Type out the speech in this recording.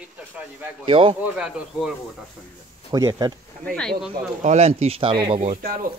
Itt a Sanyi megvan. Jó? Hol volt, hol volt, azt mondja. Hogy érted? Melyik boxban volt? A lenti istálóba volt. Istáló?